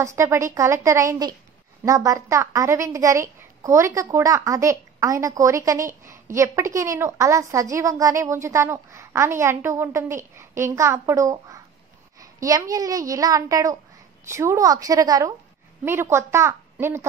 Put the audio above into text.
కష్టపడి కలెక్టర్ అయింది. నా భర్త అరవింద్ గారి కోరిక కూడా అదే. ఆయన కోరికని ఎప్పటికీ నేను అలా సజీవంగానే ఉంచుతాను అని అంటూ ఉంటుంది. ఇంకా అప్పుడు ఎమ్మెల్యే ఇలా అంటాడు, చూడు అక్షర గారు, మీరు కొత్త, నేను.